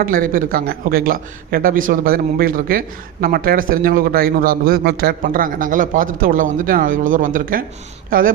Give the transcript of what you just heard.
நிறைய பேர் இருக்காங்க. ஓகேங்களா? ஹெட் ஆஃபீஸ் வந்து பார்த்தீங்கன்னா மும்பையில் இருக்குது. நம்ம ட்ரேடர்ஸ் தெரிஞ்சவங்களுக்கு ஒரு 500 600 பேருக்கு மேலே ட்ரேட் பண்ணுறாங்க. நாங்கள்லாம் பார்த்துட்டு தான் உள்ளே வந்துட்டு நான் இவ்வளோ தூரம் வந்திருக்கேன். அதே.